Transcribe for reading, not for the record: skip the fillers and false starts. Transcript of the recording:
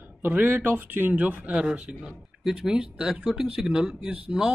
Rate of change of error signal, which means the actuating signal is now